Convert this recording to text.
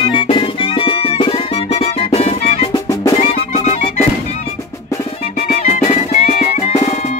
(no speech)